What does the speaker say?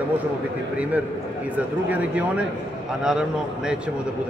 Da možemo biti primer i za druge regione, a naravno nećemo da budemo.